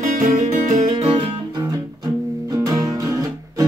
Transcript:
(no speech)